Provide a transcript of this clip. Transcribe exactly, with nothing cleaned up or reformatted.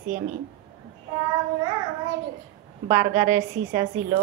আমি। বার্গারের সিসা ছিল।